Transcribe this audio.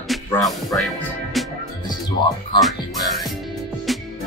Brown frames. And this is what I'm currently wearing.